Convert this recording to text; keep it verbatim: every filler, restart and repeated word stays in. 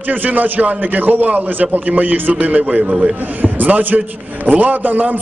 Ті всі начальники ховалися, поки ми їх сюди не вивели. Значить, влада нам.